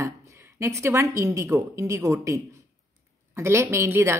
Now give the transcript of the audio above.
Next one indigotin. അതിലെ mainly ഇതാ.